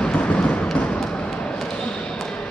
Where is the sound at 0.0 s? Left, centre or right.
Left.